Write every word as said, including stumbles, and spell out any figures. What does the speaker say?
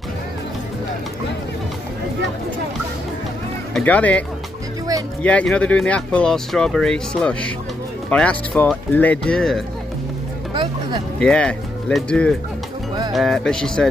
I got it. Did you win? Yeah, you know they're doing the apple or strawberry slush. But I asked for les deux. Both of them? Yeah, les deux. Good work. Uh, but she said